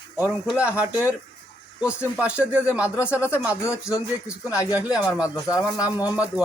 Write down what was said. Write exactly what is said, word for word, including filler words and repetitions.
অরণখোলা হাটের পশ্চিম পাশে দিয়ে যে মাদ্রাসাটা আছে, মাদ্রাসার পিছন দিয়ে কিছুক্ষণ আগে আসলে আমার মাদ্রাসা। আমার নাম মোহাম্মদ।